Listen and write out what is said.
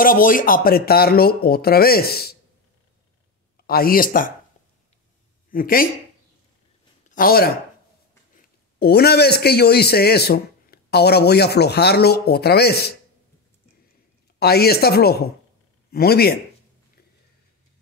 Ahora voy a apretarlo otra vez. Ahí está. ¿Ok? Ahora, una vez que yo hice eso, ahora voy a aflojarlo otra vez. Ahí está flojo. Muy bien.